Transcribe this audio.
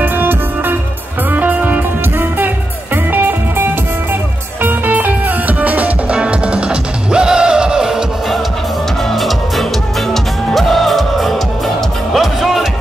Vamos, Johnny!